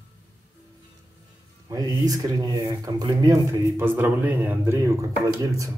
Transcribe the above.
Мои искренние комплименты и поздравления Андрею как владельцу.